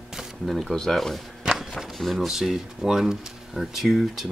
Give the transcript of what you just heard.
And then it goes that way. And then we'll see 1 or 2 to